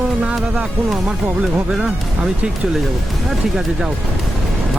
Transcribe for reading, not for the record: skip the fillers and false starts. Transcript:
না দাদা, কোনো আমার প্রবলেম হবে না, আমি ঠিক চলে যাব। হ্যাঁ ঠিক আছে, যাও।